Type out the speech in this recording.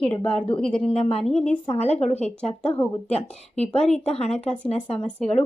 ಇಡಬಾರ್ದು. ಇದರಿಂದ ಮನೆಯಲ್ಲಿ ಸಾಲಗಳು ಹೆಚ್ಚಾಗ್ತಾ ಹೋಗುತ್ತೆ, ವಿಪರೀತ ಹಣಕಾಸಿನ ಸಮಸ್ಯೆಗಳು.